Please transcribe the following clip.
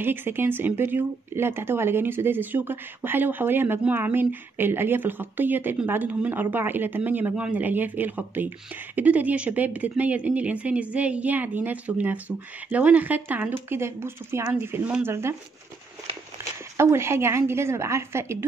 Hexacanth embryo، لا بتحتوي على جنين سداسي الشوكة، وحواليها مجموعة من الألياف الخطية، تقريبا بعددهم من 4 إلى 8 مجموعة من الألياف الخطية. الدودة دي يا شباب بتتميز ان الإنسان إزاي يعدي نفسه بنفسه. لو أنا خدت عندكم كده، بصوا في عندي في المنظر ده، أول حاجة عندي لازم ابقى عارفه الدودة.